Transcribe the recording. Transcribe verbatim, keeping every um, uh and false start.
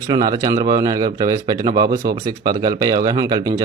నారా చంద్రబాబు నాయుడు గారు ప్రవేశపెట్టిన బాబు super six పథకాలపై అవగాహన కల్పించారు.